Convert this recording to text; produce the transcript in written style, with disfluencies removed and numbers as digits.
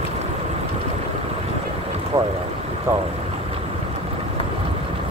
很快了，到了。